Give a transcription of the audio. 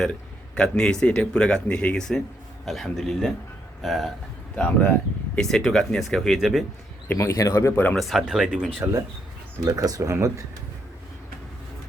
গাঁথনি হয়েছে, এটা পুরো গাঁথনি হয়ে গেছে আলহামদুলিল্লাহ। তা আমরা এই সাইডটাও গাঁথনি আজকে হয়ে যাবে এবং এখানে হবে, পরে আমরা ছাদ ঢালাই দেবো ইনশাল্লাহ, আল্লাহ খাস রহমত।